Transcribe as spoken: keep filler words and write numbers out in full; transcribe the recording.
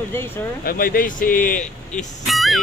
Day, sir? Uh, my day si is.